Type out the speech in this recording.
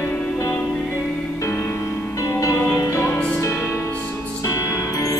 Love me. The world goes still, so still.